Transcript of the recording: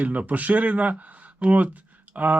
Сильно поширена. От. А